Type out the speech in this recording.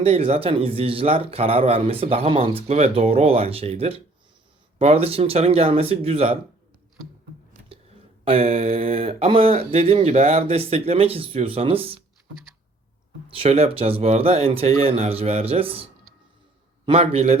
Değil, zaten izleyiciler karar vermesi daha mantıklı ve doğru olan şeydir. Bu arada Chimchar'ın gelmesi güzel. Ama dediğim gibi eğer desteklemek istiyorsanız şöyle yapacağız bu arada. NT'ye enerji vereceğiz. Magby ile